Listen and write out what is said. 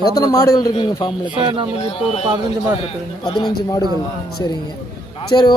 எத்தனை மாடுகள் இருக்குங்க ஃபார்மில்? சார் நமக்கு இப்போ ஒரு 15 மாடு இருக்குதுங்க. 15 மாடுகள். சரிங்க. சரி.